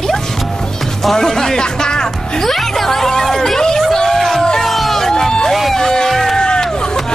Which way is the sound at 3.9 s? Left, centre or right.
Centre.